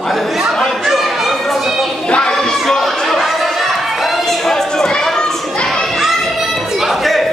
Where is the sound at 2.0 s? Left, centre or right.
Centre.